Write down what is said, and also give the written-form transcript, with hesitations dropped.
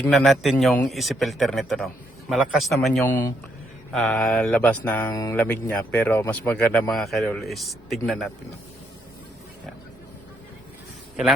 Tingnan natin yung AC filter nito, no. Malakas naman yung labas ng lamig niya, pero mas maganda, mga kaidol, is tignan natin, no. Yan. Kailangan